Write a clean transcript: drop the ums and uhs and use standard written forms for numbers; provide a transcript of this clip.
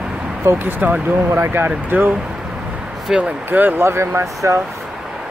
Focused on doing what I gotta do. Feeling good, loving myself.